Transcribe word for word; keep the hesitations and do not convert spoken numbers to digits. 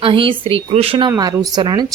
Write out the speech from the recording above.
અહીં શ્રી કૃષ્ણ મારું શરણ.